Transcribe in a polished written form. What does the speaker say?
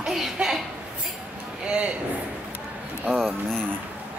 Yes. Oh man.